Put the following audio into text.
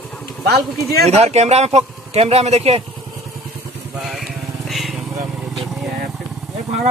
बाल को कीजिए। इधर कैमरा में देखिए।